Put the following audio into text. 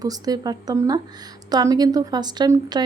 বুঝতেই পারতাম না। তো আমি কিন্তু first time try.